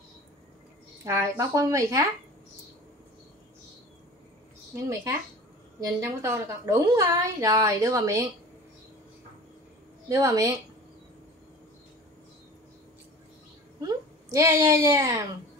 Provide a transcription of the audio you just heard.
Rồi bóc qua mì khác. Miếng mì khác. Nhìn trong cái tô này con. Đúng rồi. Rồi đưa vào miệng. Đưa vào miệng. Yeah yeah yeah.